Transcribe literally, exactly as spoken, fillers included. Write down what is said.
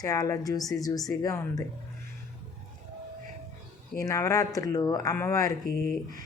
చాలా జ్యూసీ జ్యూసీగా ఉంది. ఈ నవరాత్రులు అమ్మవారికి.